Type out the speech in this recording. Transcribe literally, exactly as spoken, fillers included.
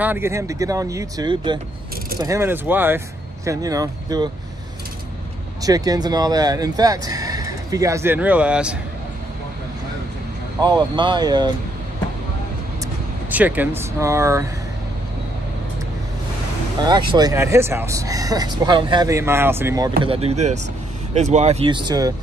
Trying to get him to get on YouTube to, so him and his wife can, you know, do chickens and all that. In fact, if you guys didn't realize, all of my uh, chickens are, are actually at his house. That's why I don't have any in my house anymore, because I do this. His wife used to